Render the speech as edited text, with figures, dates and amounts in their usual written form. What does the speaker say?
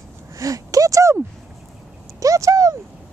Catch him! Catch him!